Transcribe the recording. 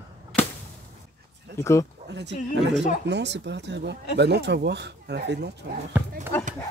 Nico? Elle a dit non, c'est pas très bon. Bah non, tu vas voir. Elle a fait non, tu vas voir.